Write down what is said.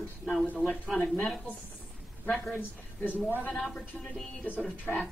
Now with electronic medical records, there's more of an opportunity to sort of track.